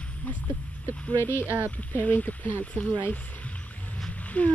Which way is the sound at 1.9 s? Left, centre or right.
Left.